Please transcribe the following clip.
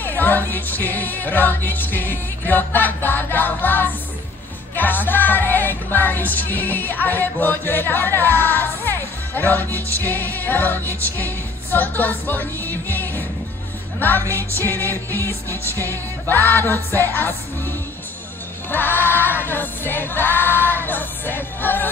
Rolničky, rolničky, kdo pak vám dal hlas? Kašpárek maličký, anebo děda Mráz? Rolničky, rolničky, co to zvoní v nich? Mamičiny písničky, Vánoce a sníh. Vánoce, Vánoce.